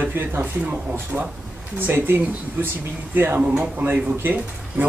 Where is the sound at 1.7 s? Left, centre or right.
Right.